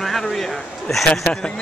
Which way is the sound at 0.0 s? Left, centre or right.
Centre.